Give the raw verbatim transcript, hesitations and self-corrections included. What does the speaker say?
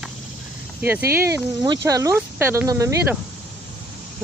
Y así, mucha luz, pero no me miro.